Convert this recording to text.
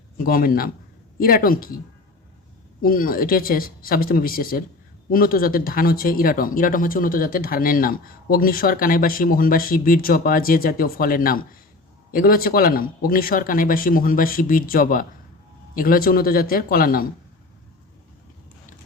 গমের নাম। ইরাটম কি? এটি হচ্ছে 26তম বিসিএসের উন্নত জাতের ধান হচ্ছে ইরাটম। ইরাটম হচ্ছে উন্নত জাতের ধানের নাম। অগ্নিশ্বর, কানাইবাসী, মোহনবাসী, বীরজবা যে জাতীয় ফলের নাম। এগুলো হচ্ছে কলার নাম। অগ্নিশ্বর, কানাইবাসী, মোহনবাসী, বীরজবা, এগুলো হচ্ছে উন্নত জাতের কলার নাম।